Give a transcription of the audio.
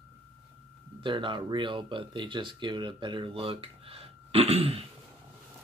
They're not real, but they just give it a better look.